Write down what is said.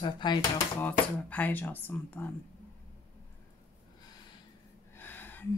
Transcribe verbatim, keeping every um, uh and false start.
A page or four to a page or something.